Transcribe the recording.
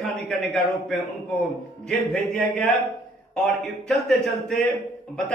करने के आरोप में उनको जेल भेज दिया गया। और चलते चलते बता।